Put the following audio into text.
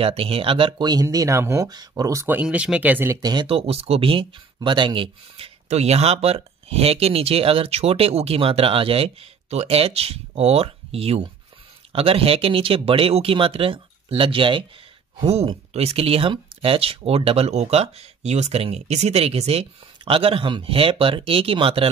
जाते हैं। अगर कोई हिंदी नाम हो और उसको इंग्लिश में कैसे लिखते हैं तो उसको भी बताएंगे। तो यहाँ पर है के नीचे अगर छोटे ऊ की मात्रा आ जाए तो एच और यू, अगर है के नीचे बड़े ऊ की मात्रा लग जाए हु, तो इसके लिए हम एच और डबल ओ का यूज़ करेंगे। इसी तरीके से अगर हम है पर ए की मात्रा।